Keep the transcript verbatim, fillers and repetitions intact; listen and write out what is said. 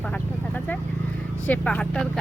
পাহাড়টা দেখা যায়, সে পাহাড়টার।